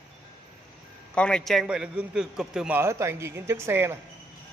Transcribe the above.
Con này trang bị là gương từ cụp từ mở hết toàn diện trên chiếc xe này.